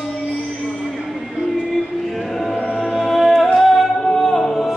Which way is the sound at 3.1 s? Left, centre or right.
Centre.